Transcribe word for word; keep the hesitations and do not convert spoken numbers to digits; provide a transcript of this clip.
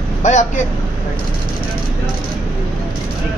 भाई आपके।